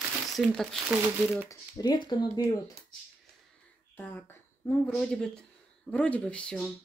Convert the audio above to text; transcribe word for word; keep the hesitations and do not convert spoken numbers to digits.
Сын так в школу берет. Редко, но берет. Так, ну, вроде бы, вроде бы все.